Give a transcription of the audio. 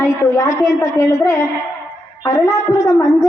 ಆಯ್ತು. ಯಾಕೆ ಅಂತ ಕೇಳಿದ್ರೆ, ಅರಳಾಪುರದ ಮಂಜ.